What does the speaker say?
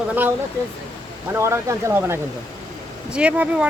হবে, না হলে চেঞ্জ মানে অর্ডার ক্যান্সেল হবে না কিন্তু। যেভাবে।